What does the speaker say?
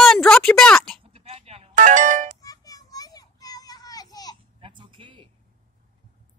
Drop your bat. Put the bat down. That's okay.